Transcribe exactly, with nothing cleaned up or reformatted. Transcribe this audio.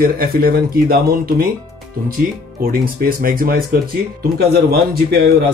F eleven की दामून तुमी तुमची कोडिंग स्पेस मॅक्झिमायज करची. तुमकां जर वन जीपीआयओ.